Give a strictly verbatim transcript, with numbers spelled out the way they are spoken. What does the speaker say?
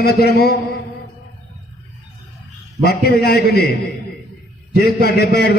సంవత్సరము మట్టి వినాయకుని చేస్తా డెబ్బై.